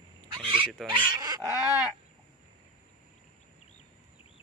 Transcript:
Ayan guys, si Tony. Ah!